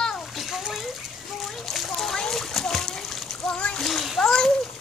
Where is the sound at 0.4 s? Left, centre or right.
Centre.